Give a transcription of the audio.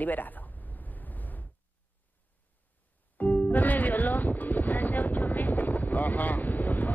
Liberado. Me violó hace 8 meses. Ajá.